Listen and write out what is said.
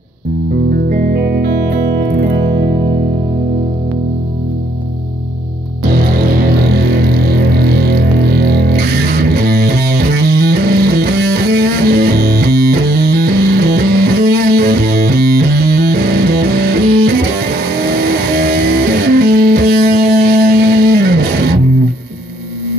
(no speech)